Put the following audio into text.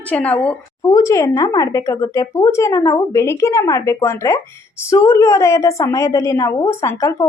ನಾವು ಪೂಜೆಯನ್ನು ಮಾಡಬೇಕಾಗುತ್ತೆ. ಪೂಜೆಯನ್ನು ನಾವು ಬೆಳಿಗ್ಗೆನೇ ಮಾಡಬೇಕು ಅಂದರೆ ಸೂರ್ಯೋದಯದ ಸಮಯದಲ್ಲಿ ನಾವು ಸಂಕಲ್ಪ.